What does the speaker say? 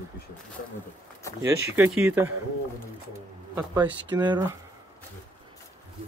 Ящики какие-то. От пасеки, наверное.